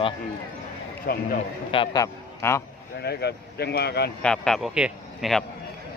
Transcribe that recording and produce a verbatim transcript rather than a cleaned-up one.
อืมช่องเจ้า ครับครับเอา ยังไงก็ยังว่ากัน ครับครับโอเค นี่ครับ